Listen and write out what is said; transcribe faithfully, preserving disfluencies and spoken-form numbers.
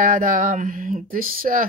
And um, this uh,